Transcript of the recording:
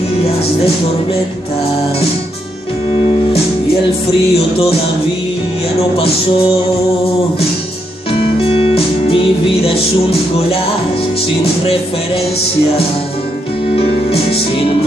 Días de tormenta y el frío todavía no pasó. Mi vida es un collage sin referencia, sin.